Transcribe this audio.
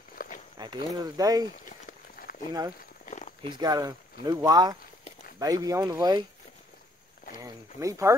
At the end of the day, you know, he's got a new wife, baby on the way, and me personally,